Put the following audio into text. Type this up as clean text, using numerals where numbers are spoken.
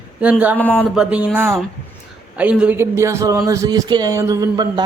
இதன் காரணமாக வந்து பார்த்தீங்கன்னா 5 விக்கெட் வித்தியாசத்தில் வந்து சிஎஸ்கே அணி வந்து வின் பண்ணிட்டாங்க.